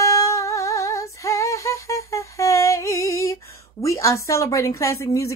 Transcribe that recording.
Hey, hey, hey. We are celebrating classic music.